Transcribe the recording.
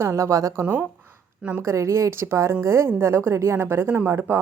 நல்லா வதக்கணும். நமக்கு ரெடி ஆகிடுச்சு பாருங்கள். இந்த அளவுக்கு ரெடி ஆன பிறகு நம்ம அடுப்பை